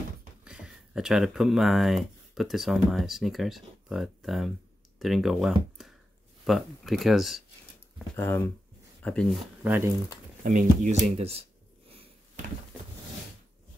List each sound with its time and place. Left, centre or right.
0.5 s speech: centre
9.0 s speech: centre
9.6 s speech: centre
10.4 s speech: right